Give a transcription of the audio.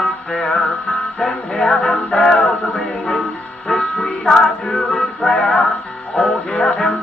Stairs. Then hear them bells a-ringing, this sweet I do declare. Oh, hear them.